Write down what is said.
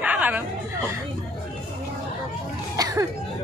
का करूं?